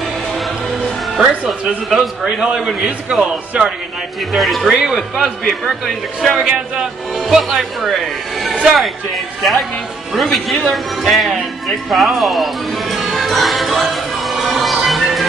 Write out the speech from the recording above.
First, let's visit those great Hollywood musicals, starting in 1933 with Busby Berkeley's Extravaganza, Footlight Parade, starring James Cagney, Ruby Keeler, and Dick Powell.